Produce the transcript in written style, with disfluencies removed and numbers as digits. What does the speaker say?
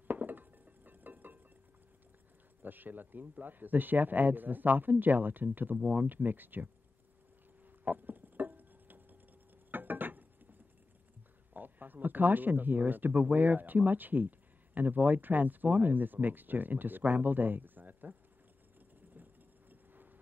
The chef adds the softened gelatin to the warmed mixture. A caution here is to beware of too much heat and avoid transforming this mixture into scrambled eggs.